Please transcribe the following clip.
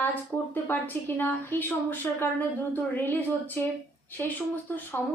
কাজ করতে পারছে কিনা, কী সমস্যার কারণে দ্রুত রিলিজ হচ্ছে, সেই সমস্ত।